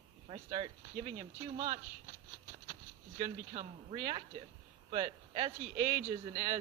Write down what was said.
If I start giving him too much, he's going to become reactive. But as he ages and as